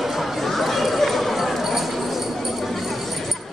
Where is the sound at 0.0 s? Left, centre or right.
Centre.